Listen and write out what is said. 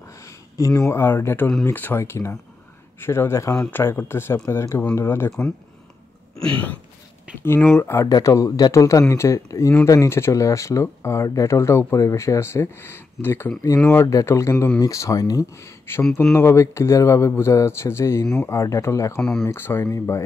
ইনু আর Dettol mix হয় কিনা সেটাও দেখানোর ট্রাই করতেছি আপনাদেরকে বন্ধুরা। দেখুন, ইনুর আর ডেটলটা নিচে, ইনুটা নিচে চলে আসলো আর ডেটলটা উপরে ভেসে আছে। দেখুন, ইনু আর ডেটল কিন্তু মিক্স হয়নি, সম্পূর্ণভাবে ক্লিয়ারভাবে বোঝা যাচ্ছে যে ইনু আর ডেটল এখনও মিক্স হয়নি বা।